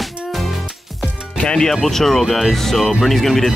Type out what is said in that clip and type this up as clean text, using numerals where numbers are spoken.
Candy apple churro, guys. So Bernie's gonna be the